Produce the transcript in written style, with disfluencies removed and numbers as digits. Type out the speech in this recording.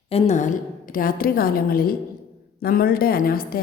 എന്നാൽ രാത്രികാലങ്ങളിൽ നമ്മളുടെ അനാസ്ഥ.